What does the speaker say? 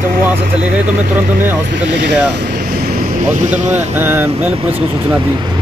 जब वो वहाँ से चले गए तो मैं तुरंत उन्हें हॉस्पिटल लेके गया। हॉस्पिटल में मैंने पुलिस को सूचना दी।